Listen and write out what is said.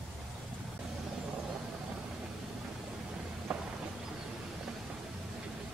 (no speech)